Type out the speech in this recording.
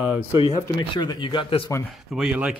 So you have to make sure that you got this one the way you like.